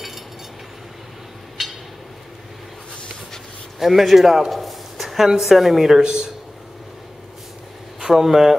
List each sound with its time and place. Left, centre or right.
1.6 s a sound: centre
3.8 s a man's voice: centre
4.5 s a sound: centre
5.4 s a man's voice: centre
5.9 s a man's voice: right
8.0 s speech: centre